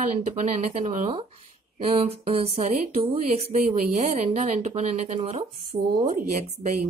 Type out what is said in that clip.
Into பண்ணால் என்ன கண்ணு வரும்? Sorry, 2x by ஒய்யை ரெண்டால் இன்ட்டு பண்ணால் என்ன கண்ணு வரும்? 4x by.